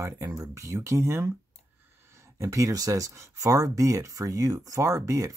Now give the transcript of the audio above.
And rebuking him. And Peter says, far be it for you, far be it